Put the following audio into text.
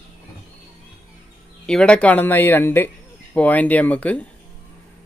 ഇവിടെ കാണുന്ന ഈ രണ്ട് പോയിന്റ് നമുക്ക്